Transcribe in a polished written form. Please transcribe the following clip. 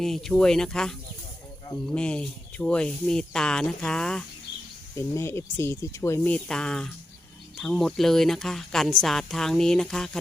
แม่ช่วยนะคะ แม่ช่วยเมตตานะคะ เป็นแม่ FC ที่ช่วยเมตตา ทั้งหมดเลยนะคะ กันศาสตร์ทางนี้นะคะ